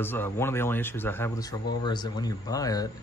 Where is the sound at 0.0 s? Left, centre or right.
Centre.